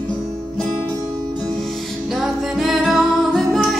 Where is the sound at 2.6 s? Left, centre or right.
Centre.